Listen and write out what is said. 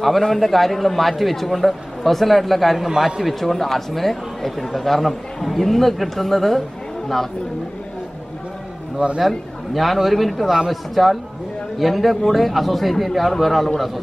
അവനവന്റെ കാര്യങ്ങൾ മാറ്റി വെച്ചുകൊണ്ട്, പേഴ്സണലായിട്ടുള്ള കാര്യങ്ങൾ മാറ്റി വെച്ചുകൊണ്ട് RCMനെ ഏറ്റെടുക്കുക. കാരണം ഇന്ന് കിട്ടുന്നത് നാളെ കിട്ടില്ല എന്ന് പറഞ്ഞാൽ ഞാൻ ഒരു മിനിറ്റ് താമസിച്ചാൽ എന്റെ കൂടെ അസോസിയേറ്റ് ചെയ്യേണ്ട ആൾ വേറെ ആളുടെ കൂടെ അസോസിയേറ്റ്.